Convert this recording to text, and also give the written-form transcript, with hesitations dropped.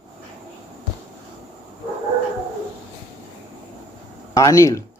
Anil.